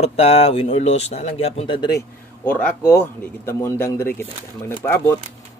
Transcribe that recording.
Ta win or lose na lang gyapon ta diri. Or ako, di kita mondang diri kita mag nagpaabot.